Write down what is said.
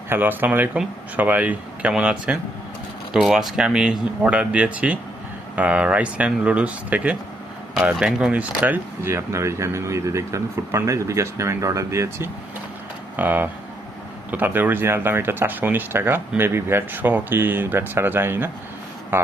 Hello, আসসালামু আলাইকুম, সবাই কেমন আছেন? তো আজকে আমি অর্ডার দিয়েছি rice and noodles থেকে, ব্যাংকক স্টাইল, যে আপনারা এখানে মেনু দেখতে পারেন ফুড পান্ডায়, যে বিকাশ পেমেন্ট অর্ডার দিয়েছি। তো তাদের অরিজিনাল দাম এটা 419 টাকা, মেবি ভ্যাট সহ কি ভ্যাট ছাড়া জানি না।